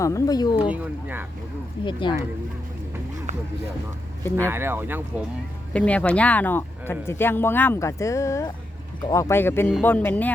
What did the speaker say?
มันบ่อยู่ ผู้หญิงมันยากมันคือ เฮ็ดยาก ผู้หญิงมันนี่ส่วนที่แล้วเนาะ เป็นแม่ หายแล้วยังผม เป็นแม่พญาเนาะ เออ คันสิแต่งบ่งามก็เถอะก็ออกไปก็เป็นบ่นเป็นแน